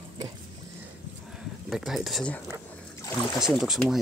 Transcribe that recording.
Oke. Baiklah, itu saja. Terima kasih untuk semua.